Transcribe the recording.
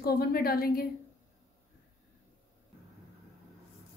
Oven में डालेंगे।